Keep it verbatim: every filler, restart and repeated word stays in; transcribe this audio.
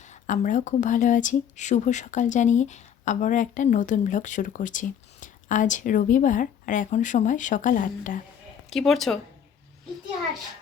আমরাও খুব ভালো আছি। শুভ সকাল জানিয়ে আবারও একটা নতুন ব্লগ শুরু করছি। আজ রবিবার আর এখন সময় সকাল আটটা। কি পড়ছো? ইতিহাস।